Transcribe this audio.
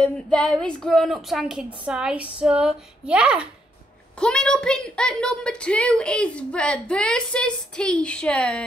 There is grown-ups and kids size, so yeah. Coming up in at number 2 is Versuz t-shirt.